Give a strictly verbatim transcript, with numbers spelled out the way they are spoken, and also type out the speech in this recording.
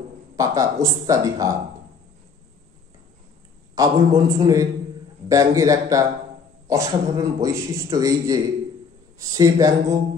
পাকা ওস্তাদি হাত। আবুল মনসুরের ব্যঙ্গের একটা অসাধারণ বৈশিষ্ট্য এই যে, সে ব্যঙ্গ।